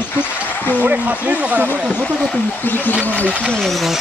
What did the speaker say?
これ走れるのかな、これ。ガタガタ言ってる車が1台あります。